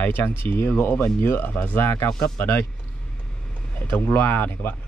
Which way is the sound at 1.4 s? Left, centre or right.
Left.